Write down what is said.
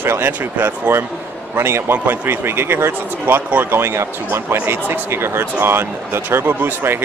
Trail entry platform running at 1.33 gigahertz. It's quad core going up to 1.86 gigahertz on the Turbo Boost right here.